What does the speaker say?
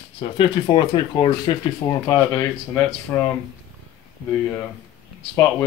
So 54 3/4, 54 and 5/8, and that's from the spot.